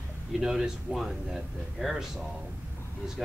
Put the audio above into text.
You notice, one, that the aerosol is going